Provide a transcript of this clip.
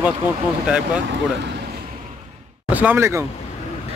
पास कौन कौन से टाइप का गुड़ है। अस्सलाम वालेकुम।